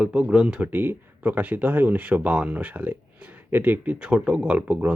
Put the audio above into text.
গ্রন্থটি প্রকাশিত হয় 1952 সালে। এটি একটি ছোট গল্প গ্রন্থ।